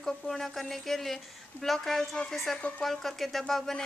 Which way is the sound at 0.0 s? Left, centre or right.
Centre.